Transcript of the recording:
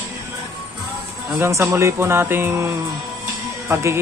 Hanggang sa muli po nating pagkikita.